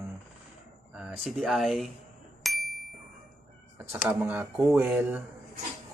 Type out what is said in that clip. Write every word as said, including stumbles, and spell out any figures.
uh, C D I at saka mga coil.